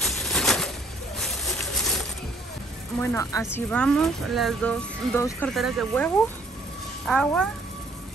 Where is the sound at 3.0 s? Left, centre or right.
Centre.